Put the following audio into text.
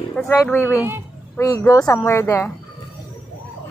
Let's ride, Wiwi. We go somewhere there.